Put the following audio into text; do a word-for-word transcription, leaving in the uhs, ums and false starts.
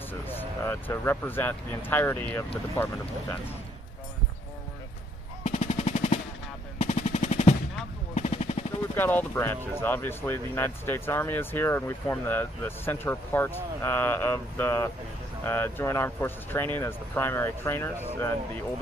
Uh, to represent the entirety of the Department of Defense. So we've got all the branches. Obviously, the United States Army is here, and we form the, the center part uh, of the uh, Joint Armed Forces training as the primary trainers and the oldest.